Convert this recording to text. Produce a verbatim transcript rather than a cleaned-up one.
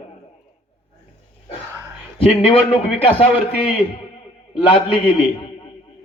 ही निवडणूक विकासावरती लादली गेली.